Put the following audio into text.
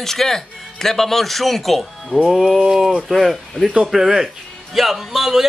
Tle pa imam šunko. O, to je, a ni to preveč? Ja, malo je.